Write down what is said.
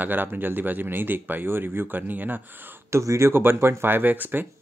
अगर आपने जल्दीबाजी में नहीं देख पाई हो, रिव्यू करनी है ना, तो वीडियो को 1.5x पे।